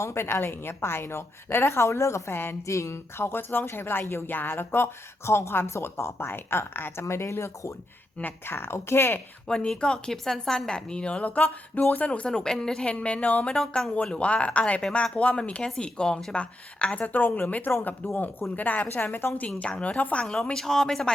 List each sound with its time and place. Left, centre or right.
0.0 s a woman's voice: left
2.6 s a sound: left
3.2 s speech: left
7.0 s speech: left
8.2 s speech: left
9.5 s a woman's voice: centre; by 12.0 s left
12.0 s a woman's voice: left
18.5 s a woman's voice: left
19.6 s a woman's voice: left
20.2 s a woman's voice: centre